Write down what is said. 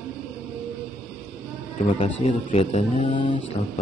Terima kasih atas perhatiannya. Selamat.